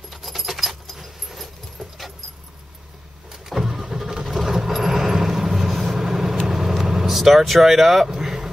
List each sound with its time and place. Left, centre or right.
0.1 s dog: centre
3.3 s vehicle: centre